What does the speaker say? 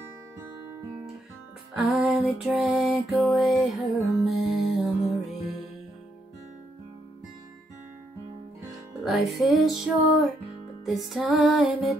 That finally drank away her memory. Life is short, but this time it